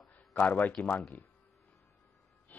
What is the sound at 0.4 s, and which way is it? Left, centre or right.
Speech, left.